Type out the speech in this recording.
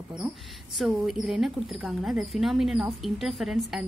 போகிறோம். ஸோ இதில் என்ன கொடுத்துருக்காங்கன்னா, the phenomenon of interference and